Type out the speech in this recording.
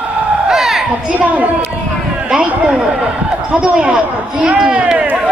8番ライト角谷克行。